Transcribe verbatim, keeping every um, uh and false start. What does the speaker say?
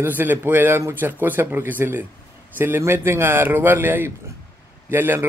No se le puede dar muchas cosas porque se le, se le meten a robarle ahí. Pues. Ya le han